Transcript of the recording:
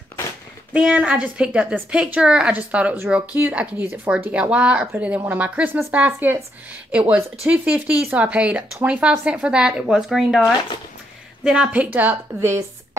Then I just picked up this picture. I just thought it was real cute. I could use it for a DIY or put it in one of my Christmas baskets. It was $2.50, so I paid 25 cents for that. It was green dot. Then I picked up this